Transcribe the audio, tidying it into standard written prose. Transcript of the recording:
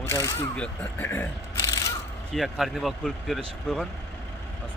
Одан кейінгі Kia Carnival көліктері шығып қойған.